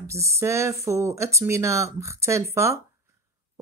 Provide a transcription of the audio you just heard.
بزاف واثمنه مختلفة.